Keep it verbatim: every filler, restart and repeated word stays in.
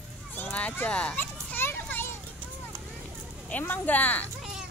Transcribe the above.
Sengaja. Emang enggak?